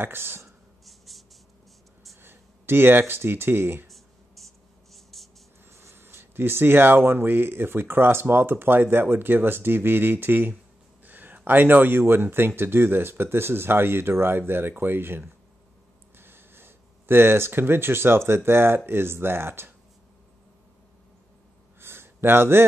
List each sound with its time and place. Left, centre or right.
0.0 s speech: right
0.8 s writing: centre
2.2 s speech: right
4.4 s writing: centre
4.9 s a sound: centre
5.7 s speech: right
21.7 s a sound: right